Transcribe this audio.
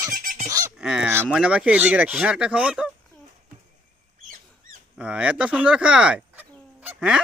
হ্যাঁ, ময়না পাখি এইদিকে রাখি। হ্যাঁ, একটা খাওয়া তো। হ্যাঁ, এত সুন্দর খায়। হ্যাঁ।